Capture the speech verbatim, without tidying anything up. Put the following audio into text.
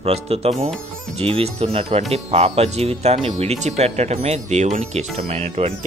ప్రస్తుతము జీవిస్తున్నటువంటి పాప జీవితాన్ని విడిచిపెట్టడమే దేవునికి ఇష్టమైనటువంటి.